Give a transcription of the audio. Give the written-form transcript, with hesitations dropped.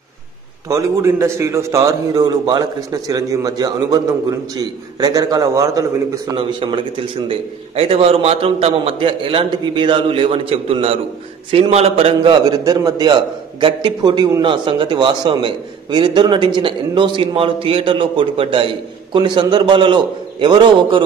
టాలీవుడ్ ఇండస్ట్రీలో స్టార్ హీరోలు బాలకృష్ణ, చిరంజీవి మధ్య అనుబంధం గురించి రకరకాల వార్తలు వినిపిస్తున్న విషయం మనకి తెలిసిందే. అయితే వారు మాత్రం తమ మధ్య ఎలాంటి విభేదాలు లేవని చెబుతున్నారు. సినిమాల పరంగా వీరిద్దరి మధ్య గట్టి పోటీ ఉన్న సంగతి వాస్తవమే. వీరిద్దరు నటించిన ఎన్నో సినిమాలు థియేటర్లో పోటీపడ్డాయి. కొన్ని సందర్భాలలో ఎవరో ఒకరు.